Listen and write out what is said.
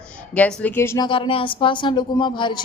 Gas લીકેજના કારણે આસપાસના લોકોમાં ભારે.